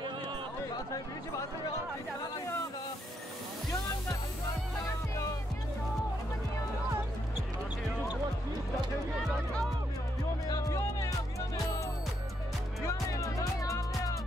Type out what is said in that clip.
잘 밀지 마세요. 밀지 마세요. 위험합니다. 밀지 마세요. 위험해요. 위험해요. 위험해요. 위험해요.